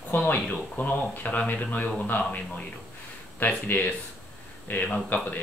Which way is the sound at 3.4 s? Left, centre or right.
Left.